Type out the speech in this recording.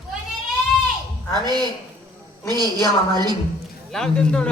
कोण आहे रे? आम्ही, मी यमा मालिक.